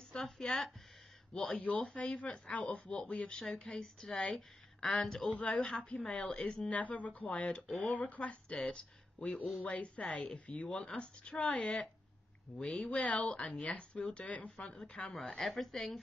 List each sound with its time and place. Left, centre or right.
0.1 s speech: centre
1.6 s speech: left; by 5.3 s centre
5.3 s speech: left
6.7 s speech: left
7.6 s speech: centre
7.9 s speech: left
12.8 s speech: left
15.1 s speech: centre